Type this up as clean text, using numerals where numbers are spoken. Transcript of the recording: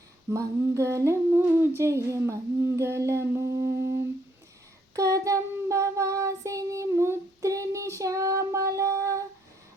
మంగళము జయ మంగళము. కదంబవాసిని ముద్రిని శ్యామల.